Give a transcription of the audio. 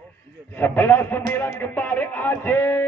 11-9 kembali Aji.